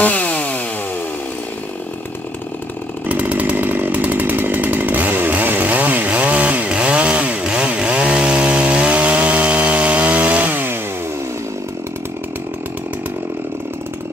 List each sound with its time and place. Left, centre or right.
0.0 s chainsaw: left
3.1 s chainsaw: centre